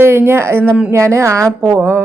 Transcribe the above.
കഴിഞ്ഞ് ഞാൻ ആ.